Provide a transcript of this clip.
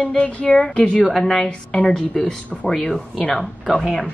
Shindig here. Gives you a nice energy boost before you, you know, go ham.